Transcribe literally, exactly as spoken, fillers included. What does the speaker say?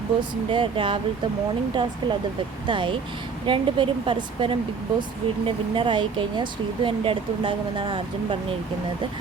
ബോസിന്റെ രാവിലത്തെ മോർണിംഗ് ടാസ്കിൽ അത് വ്യക്തമായി. രണ്ടുപേരും പരസ്പരം ബിഗ് ബോസ് വീടിന്റെ വിന്നറായി കഴിഞ്ഞാൽ ശ്രീതു എന്റെ അടുത്തുണ്ടാകുമെന്നാണ് അർജുൻ പറഞ്ഞിരിക്കുന്നത്.